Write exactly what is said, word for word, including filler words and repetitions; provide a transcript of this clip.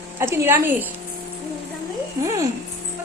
আজকে নিরামিষ। হুম।